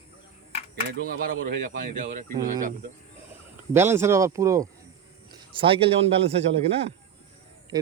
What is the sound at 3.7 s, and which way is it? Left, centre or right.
A man's voice, centre.